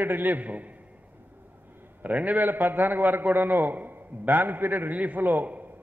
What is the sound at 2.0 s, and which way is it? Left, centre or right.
A man's voice, right.